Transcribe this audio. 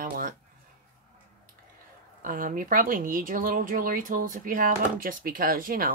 I want. You probably need your little jewelry tools if you have them, just because, you know,